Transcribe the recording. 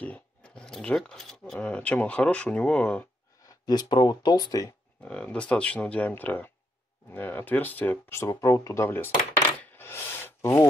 Джек. Чем он хорош? У него здесь провод толстый, достаточного диаметра отверстия, чтобы провод туда влез. Вот.